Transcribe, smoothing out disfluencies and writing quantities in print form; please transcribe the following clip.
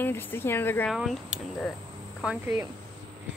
Just sticking out of the ground and the concrete.